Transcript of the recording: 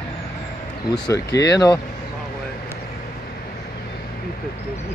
Huso i Keno.